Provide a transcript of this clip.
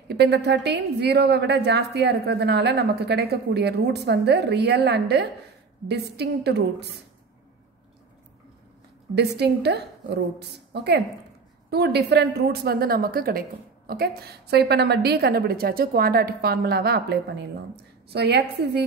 இப்போ இந்த 13 ஜீரோவை விட ஜாஸ்தியாக இருக்கிறதுனால நமக்கு கிடைக்கக்கூடிய ரூட்ஸ் வந்து real and distinct roots. Distinct roots. Okay, two different roots வந்து நமக்கு கிடைக்கும். ஓகே, ஸோ இப்போ நம்ம டி கண்டுபிடிச்சாச்சு. குவாட்ராட்டிக் ஃபார்முலாவை அப்ளை பண்ணிடலாம். So x is.